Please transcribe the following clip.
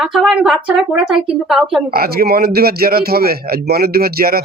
খাওয়া আমি ভাত ছাড়া পড়ে থাকি, কিন্তু কাউকে আমি আজকে ময়নুদ্দিন ভাই জিয়ারত হবে, আজ ময়নুদ্দিন ভাই জিয়ারত।